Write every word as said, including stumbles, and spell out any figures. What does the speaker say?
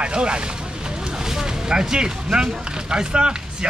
来，好来，来一、两、来三，四。